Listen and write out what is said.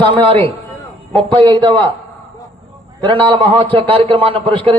స్వామివారి 35వ తిరునాళ మహోత్సవ కార్యక్రమాన్ని పురస్కరించుకుని.